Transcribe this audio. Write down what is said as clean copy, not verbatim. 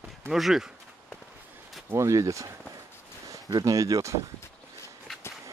Ну, жив. Вон едет. Вернее, идет.